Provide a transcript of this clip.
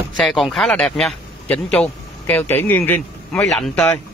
Xe còn khá là đẹp nha, chỉnh chu, keo chỉ nguyên zin, máy lạnh tê.